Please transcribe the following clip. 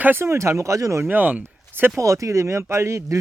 칼슘을 잘못 가지고 놀면 세포가 어떻게 되면 빨리.